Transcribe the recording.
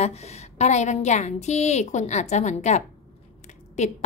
อะไรบางอย่างที่คุณอาจจะเหมือนกับ ติด